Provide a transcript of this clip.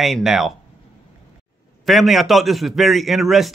Now. Family, I thought this was very interesting.